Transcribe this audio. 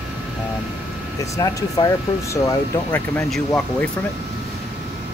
It's not too fireproof, so I don't recommend you walk away from it.